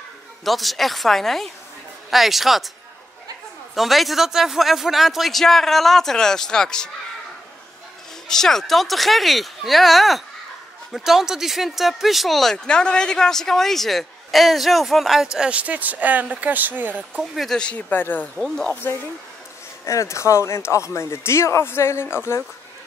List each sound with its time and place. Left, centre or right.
0.5 s speech: centre
3.7 s speech: centre
8.3 s speech: centre
15.3 s speech: centre
17.2 s speech: centre
17.6 s speech: centre
19.8 s speech: left